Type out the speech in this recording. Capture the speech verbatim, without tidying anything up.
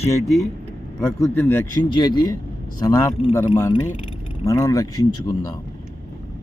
చేతి ప్రకృతిని రక్షించేది సనాతన ధర్మాన్ని మనం రక్షించుకుందాం.